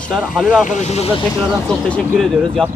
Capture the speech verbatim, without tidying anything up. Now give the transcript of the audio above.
Halil arkadaşımıza tekrardan çok teşekkür ediyoruz.